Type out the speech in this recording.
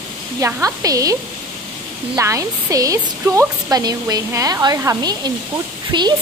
यहाँ पे लाइन से स्ट्रोक्स बने हुए हैं और हमें इनको ट्रेस।